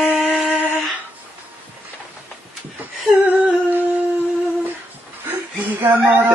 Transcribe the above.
비가.